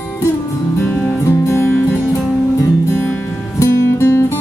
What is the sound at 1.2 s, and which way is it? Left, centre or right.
Music, left.